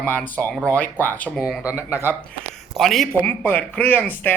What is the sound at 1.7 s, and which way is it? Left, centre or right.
Speech, left.